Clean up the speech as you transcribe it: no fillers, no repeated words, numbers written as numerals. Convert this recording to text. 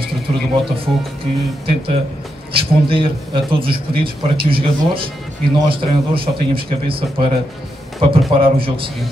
Estrutura do Botafogo que tenta responder a todos os pedidos para que os jogadores e nós, treinadores, só tenhamos cabeça para preparar o jogo seguinte.